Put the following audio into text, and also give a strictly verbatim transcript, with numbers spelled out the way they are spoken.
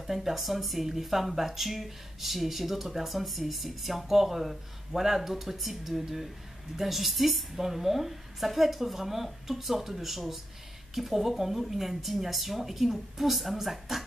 Certaines personnes, c'est les femmes battues. Chez, chez d'autres personnes, c'est encore euh, voilà, d'autres types de, de, d'injustice dans le monde. Ça peut être vraiment toutes sortes de choses qui provoquent en nous une indignation et qui nous poussent à nous attaquer.